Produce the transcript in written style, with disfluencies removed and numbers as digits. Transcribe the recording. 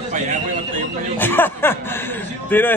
Tiro de